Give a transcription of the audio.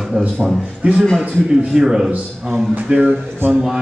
That was fun. These are my two new heroes. They're fun live.